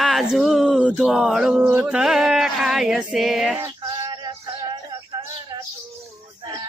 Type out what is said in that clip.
બાજુ ધોળું થખાય છે. ખર ખર ખર.